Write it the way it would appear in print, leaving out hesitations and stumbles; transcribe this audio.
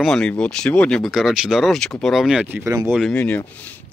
Нормальный. Вот сегодня бы, короче, дорожечку поравнять и прям более-менее.